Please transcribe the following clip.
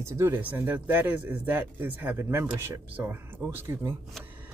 To do this, and that is having membership. So, oh, excuse me.